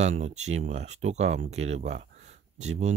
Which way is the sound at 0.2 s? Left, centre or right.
Right.